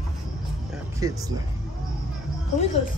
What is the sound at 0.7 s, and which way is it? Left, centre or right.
Music, centre.